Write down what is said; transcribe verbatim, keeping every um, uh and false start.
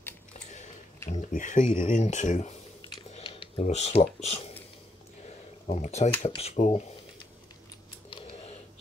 And we feed it into, there are slots on the take-up spool.